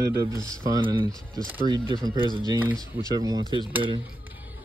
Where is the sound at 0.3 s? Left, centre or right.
Centre.